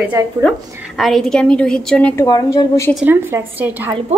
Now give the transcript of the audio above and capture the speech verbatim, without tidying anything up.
যায় পুরো। আর এইদিকে আমি রুহির জন্য একটু গরম জল বসিয়েছিলাম, ফ্ল্যাক্সে ঢালবো।